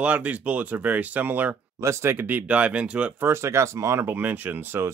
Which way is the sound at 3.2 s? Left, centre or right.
Right.